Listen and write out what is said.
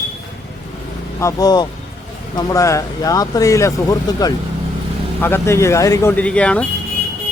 അപ്പോൾ നമ്മുടെ യാത്രയിലെ സുഹൃത്തുക്കൾ അകത്തേക്ക് കയറിക്കൊണ്ടിരിക്കുകയാണ്.